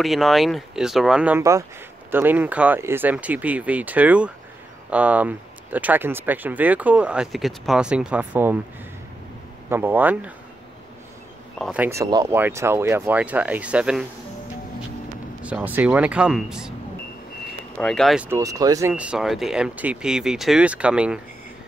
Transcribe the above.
49 is the run number. The leading car is MTP V2. The track inspection vehicle, I think it's passing platform number 1. Oh, thanks a lot, Waratah. We have Waratah A7. So I'll see you when it comes. Alright guys, doors closing, so the MTP V2 is coming.